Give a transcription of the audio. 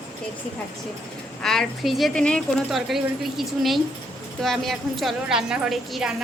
Pepsi খাচ্ছে। আর ফ্রিজেতে নেই কোনো তরকারি ফরকারি কিছু নেই। তো আমি এখন চলো রান্নাঘরে কি রান্না।